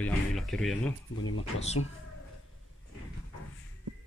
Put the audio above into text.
I lakierujemy, bo nie ma czasu.